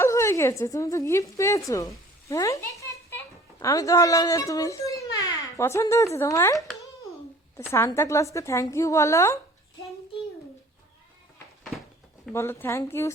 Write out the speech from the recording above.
হয়ে গেছে, তুমি তো গিফট পেয়েছো। হ্যাঁ, আমি তো ভাবলাম যে তুমি পছন্দ হয়েছে তোমার। তো সান্তা ক্লজকে thank you বলো। Thank you. বলো thank you.